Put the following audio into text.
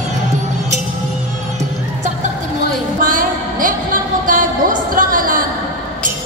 ចាប់ទឹកទី1 ម៉ែអ្នកខ្លាំងពូកែ Boost Strong Island។